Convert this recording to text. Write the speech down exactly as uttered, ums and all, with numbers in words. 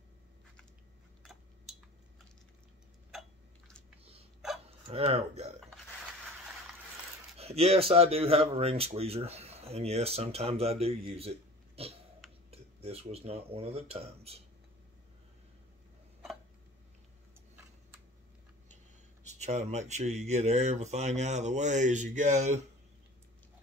There we got it. Yes, I do have a ring squeezer, and yes, sometimes I do use it. This was not one of the times. Just try to make sure you get everything out of the way as you go.